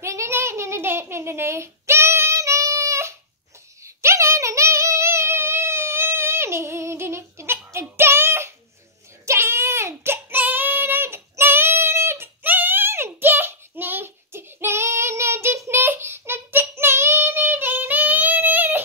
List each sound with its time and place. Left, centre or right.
0.0 s a sound: right
3.8 s female singing: right
9.2 s child singing: right